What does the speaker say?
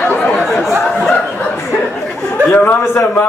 Your mama said.